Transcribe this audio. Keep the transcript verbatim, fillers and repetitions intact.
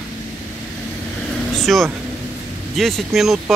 Все, десять минут по.